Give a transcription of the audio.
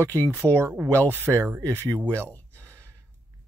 Looking for welfare, if you will.